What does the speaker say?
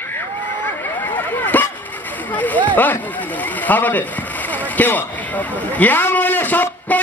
ओइ, हाबाटे। के भयो? यहाँ मैले सबै।